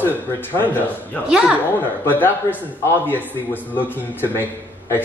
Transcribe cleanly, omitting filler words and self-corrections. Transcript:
To return them to the owner, but that person obviously was looking to make.